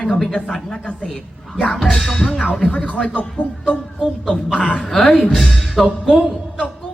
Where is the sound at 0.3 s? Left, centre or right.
Centre.